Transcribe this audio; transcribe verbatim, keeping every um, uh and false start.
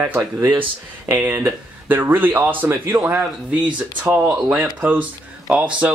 Like this, and they're really awesome. If you don't have these tall lamp posts, also,